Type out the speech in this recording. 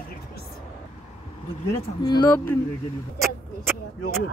Bu da Güler'e takmış. Ne yapayım? Güler geliyor. Yok yok.